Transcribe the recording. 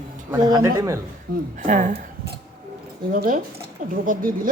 মানে 100 ml। হ্যাঁ। এইভাবে ড্রপার দিয়ে দিলে।